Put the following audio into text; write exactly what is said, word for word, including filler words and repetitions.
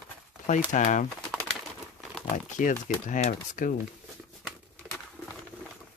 Playtime like kids get to have at school.